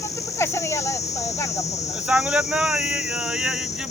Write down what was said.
तुम्ही कशाने गेला गाणगापूरला? सांगोल्यात ना जी.